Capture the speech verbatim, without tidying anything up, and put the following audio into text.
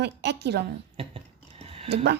একই রঙের, দেখবা।